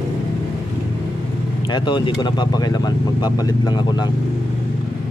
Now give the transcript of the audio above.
Eto, hindi ko na papakialaman. Magpapalit lang ako ng